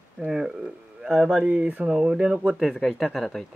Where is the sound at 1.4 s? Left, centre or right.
Right.